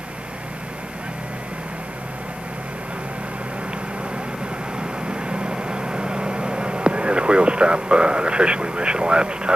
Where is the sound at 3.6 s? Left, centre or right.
Right.